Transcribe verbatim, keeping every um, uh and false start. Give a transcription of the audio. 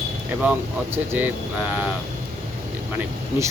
এবং হচ্ছে যে মানে।